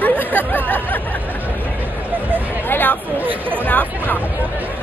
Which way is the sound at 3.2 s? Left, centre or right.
Right.